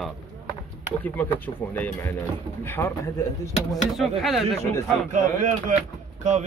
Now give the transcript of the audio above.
وكيف ما كتشوفوا هنايا معنا الحار هذا شنو هو؟ الزيتون بحال هذاك. كافيار.